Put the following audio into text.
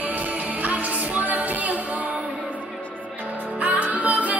I just wanna be alone. I'm moving.